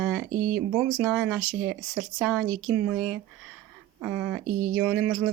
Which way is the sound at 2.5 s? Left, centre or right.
Right.